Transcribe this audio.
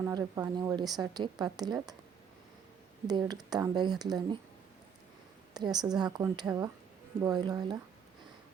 आहे पाणी वडीसाठी पातेल्यात. 1.5 तांब्या घेतला मी. तरी असं झाकून ठेवा बॉईल व्हायला.